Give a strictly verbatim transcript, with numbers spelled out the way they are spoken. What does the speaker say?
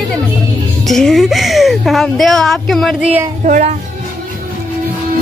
अब दो, आपकी मर्जी है थोड़ा।